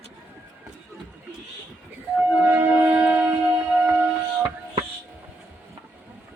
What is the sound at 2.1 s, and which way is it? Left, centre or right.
Train, right.